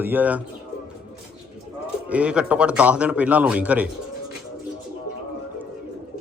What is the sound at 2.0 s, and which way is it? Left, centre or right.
A man's voice, centre.